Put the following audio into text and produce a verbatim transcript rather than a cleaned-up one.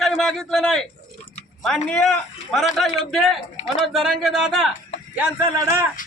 काही मागितलं नाही. माननीय मराठा योद्धे मनोज जरांगे दादा यांचा लढा.